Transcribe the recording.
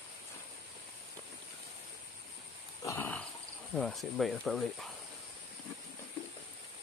Nasib baik dapat balik.